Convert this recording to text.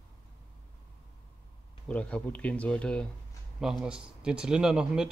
Oder kaputt gehen sollte, machen wir den Zylinder noch mit.